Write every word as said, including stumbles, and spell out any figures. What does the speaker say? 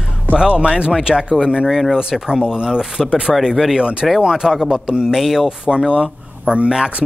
Well, hello, my name is Mike Jacko with Minrian Real Estate Promo with another Flip It Friday video, and today I want to talk about the Mayo formula or maximum.